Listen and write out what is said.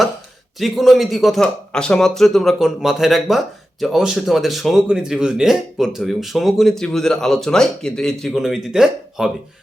ত্রিকোণমিতি কথা আসা মাত্রই তোমরা মাথায় রাখবা যে অবশ্যই তোমাদের সমকোণী ত্রিভুজ নিয়ে পড়তে হবে এবং সমকোণী ত্রিভুজের আলোচনাই কিন্তু এই ত্রিকোণমিতিতে হবে।